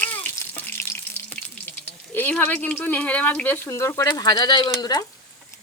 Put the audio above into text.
এইভাবে কিন্তু নেহেরে মাছ বেশ সুন্দর করে ভাজা যায় বন্ধুরা।